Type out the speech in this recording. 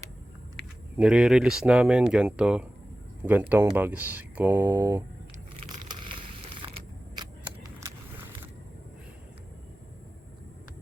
Nire-release namin gantong bags. Kung